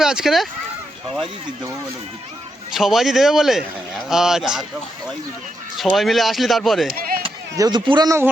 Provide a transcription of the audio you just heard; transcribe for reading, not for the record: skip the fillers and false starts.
আজকে রে? সবাই দেবো বলে ঘুরছি। সবাই দেবে বলে? আচ্ছা, সবাই মিলে। সবাই মিলে আসলে তারপরে, যেহেতু পুরানো।